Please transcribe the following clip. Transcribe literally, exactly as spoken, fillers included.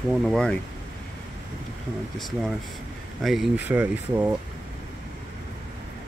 Worn away. Part of this life. eighteen thirty-four.